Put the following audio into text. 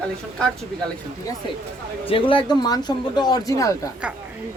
Collection, কারচুপি collection, ঠিক আছে? যেগুলো একদম মানসম্মত অরিজিনালটা।